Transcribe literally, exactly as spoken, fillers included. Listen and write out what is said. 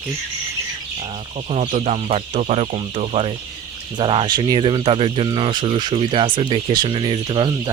কখনো তো দাম বাড়তেও পারে, কমতেও পারে। যারা আসে নিয়ে যাবেন তাদের জন্য সুযোগ সুবিধা আছে, দেখে শুনে নিয়ে যেতে পারেন।